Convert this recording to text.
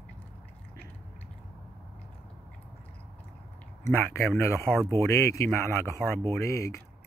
Might have another hard-boiled egg. He might like a hard-boiled egg.